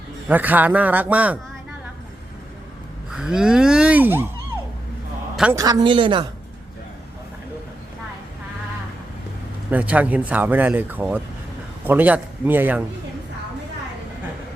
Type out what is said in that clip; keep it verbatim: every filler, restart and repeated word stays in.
ราคาน่ารักมาก ใช่น่ารักเหมือน เฮ้ย ทั้งคันนี้เลยนะ ได้ค่ะ นะช่างเห็นสาวไม่ได้เลยขอ ขออนุญาตเมียยัง เห็นสาวไม่ได้เลยนะ